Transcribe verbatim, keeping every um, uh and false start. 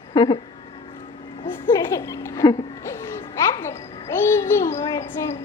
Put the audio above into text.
That's a crazy Morrison.